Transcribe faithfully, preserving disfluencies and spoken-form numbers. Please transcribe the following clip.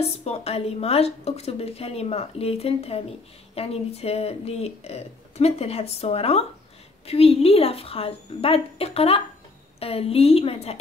Correspond à l'image، اكتب الكلمة اللي تنتمي، يعني اللي تمثل هذه الصورة. Puis lis la phrase، بعد اقرأ، lis معناتها.